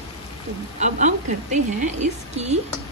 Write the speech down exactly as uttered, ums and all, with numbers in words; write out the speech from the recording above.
तो अब हम करते हैं इसकी।